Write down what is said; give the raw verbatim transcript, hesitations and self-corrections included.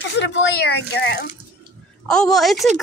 Is it a boy or a girl? Oh, well, it's a